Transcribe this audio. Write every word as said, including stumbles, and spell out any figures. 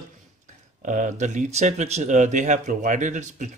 Uh, the lead set which uh, they have provided is